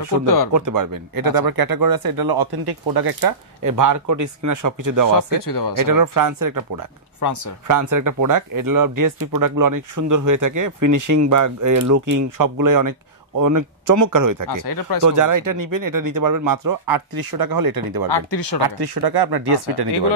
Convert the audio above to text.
করতে পারবেন। এটা আবার ক্যাটাগরি আছে, এটা হলো অথেন্টিক প্রোডাক্ট একটা, এই বারকোড স্ক্যানার সবকিছু দেওয়া আছে। এটা হলো ফ্রান্সের একটা প্রোডাক্ট, ফ্রান্সের একটা প্রোডাক্ট। এটা হলো ডিএসপি প্রোডাক্টগুলো অনেক সুন্দর হয়ে থাকে, ফিনিশিং বা লুকিং সবগুলোই অনেক অনেক চমৎকার হয়ে থাকে। তো যারা এটা নিবেন এটা নিতে পারবেন মাত্র 3800 টাকা হলে এটা নিতে পারবেন। 3800 টাকা আপনার ডিএসপিটা নিতে পারবেন।